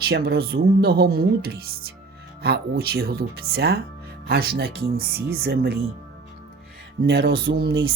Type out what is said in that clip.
Розумного мудрість, а очі глупця аж на кінці землі. Нерозумний.